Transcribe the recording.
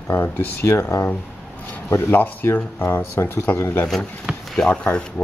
This year, but last year, so in 2011, the archive